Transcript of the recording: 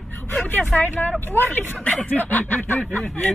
ऊ त्यहाँ साइड लगाएर ओर्लिसकेको छ।